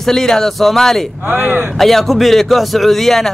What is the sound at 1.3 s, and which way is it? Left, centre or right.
Speech, right.